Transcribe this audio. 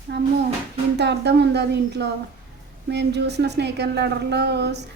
అమ్మో, ఇంత అర్థం ఉందా దీంట్లో? మేము చూసిన స్నేక్ అండ్ లాడర్లో.